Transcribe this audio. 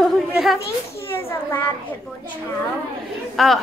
We think he is a lab pit bull chow. Oh,